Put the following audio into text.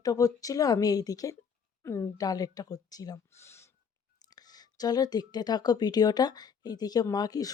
হচ্ছিলো, আমি এইদিকে ডালেরটা করছিলাম। চলো দেখতে থাকো ভিডিওটা। এইদিকে মা কি।